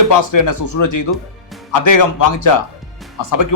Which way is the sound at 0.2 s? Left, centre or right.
Left.